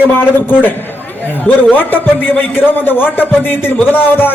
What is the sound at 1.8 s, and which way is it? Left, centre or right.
A man's voice, left.